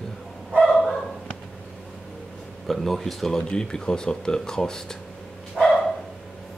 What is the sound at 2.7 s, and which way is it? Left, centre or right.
Speech, centre.